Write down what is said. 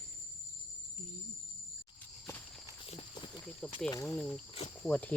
เฮ็ดกับแป้งวันหนึ่งขวดเห็ด